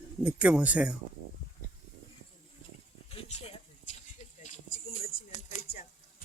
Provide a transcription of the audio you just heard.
느껴보세요. 지금으로 치면 별장.